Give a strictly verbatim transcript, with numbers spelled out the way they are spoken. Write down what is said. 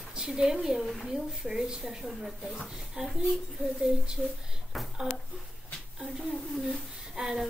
Today we have a few very special birthdays. Happy birthday to uh, Adriana Adams.